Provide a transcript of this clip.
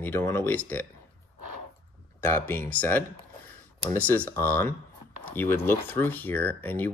You don't want to waste it. That being said, when this is on, you would look through here and you